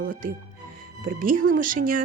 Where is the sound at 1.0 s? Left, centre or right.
Right.